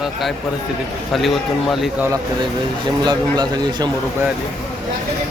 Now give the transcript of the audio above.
काय परिस्थिती, खाली वतून माल विकावं लागतं. शिमला बिमला सगळी 100 रुपये आली.